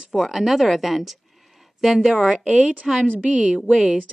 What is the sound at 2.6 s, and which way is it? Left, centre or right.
Speech, right.